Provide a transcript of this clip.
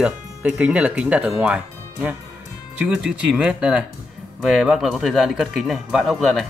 Được, cái kính này là kính đặt ở ngoài nhé. Chữ chìm hết đây này. Về bác là có thời gian đi cắt kính này, vặn ốc ra này.